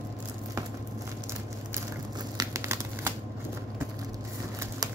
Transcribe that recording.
(no speech)